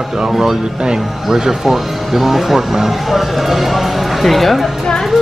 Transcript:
Have to unroll your thing. Where's your fork? Give him a fork, man. Here you go.